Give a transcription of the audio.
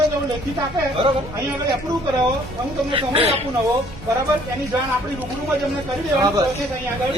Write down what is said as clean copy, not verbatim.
લેખિત આપે. અહીંયા આગળ એપ્રુવ કરાવો, હું તમને સમય આપું નવો, બરાબર? એની જાણ આપણી રૂબરૂમાં જ અમને કરી દેવાની પ્રોસેસ અહીંયા આગળ.